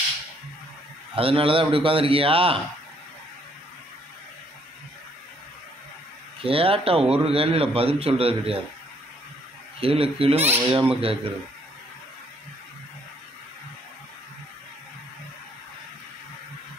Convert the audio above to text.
அதனால தான் இப்படி உட்காந்துருக்கியா? கேட்டால் ஒரு கேள்வியில் பதில் சொல்கிறது கிடையாது. கீழே கீழுன்னு ஓயாமல் கேட்குறது.